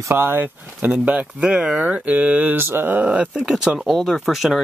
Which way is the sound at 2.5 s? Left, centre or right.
Right.